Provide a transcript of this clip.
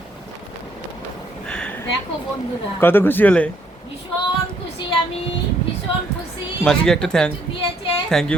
দেখো বন্ধুরা, কত খুশি হলে? ভীষণ খুশি আমি, ভীষণ খুশি। মাসিকে একটা দিয়েছে। Thank you.